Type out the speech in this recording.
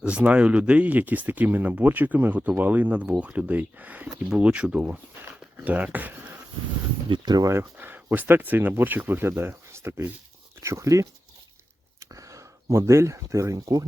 Знаю людей, які з такими наборчиками готували і на двох людей. І було чудово. Так, відкриваю. Ось так цей наборчик виглядає. Ось такий в чохлі. Модель Terra.